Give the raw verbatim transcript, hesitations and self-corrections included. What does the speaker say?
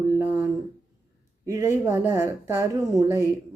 உள்ளான். இழைவளர் தருமுலை.